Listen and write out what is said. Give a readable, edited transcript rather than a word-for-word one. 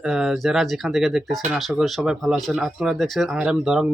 যারা যেখান থেকে দেখতেছেন আশা করি সবাই ভালো আছেন। আপনারা দেখছেন RM Darrang.